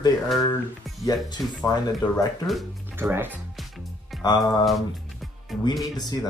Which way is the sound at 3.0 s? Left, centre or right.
Right.